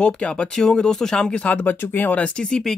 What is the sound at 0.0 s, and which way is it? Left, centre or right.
Speech, left.